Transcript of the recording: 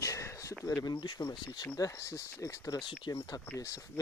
Süt veriminin düşmemesi için de siz ekstra süt yemi takviyesi.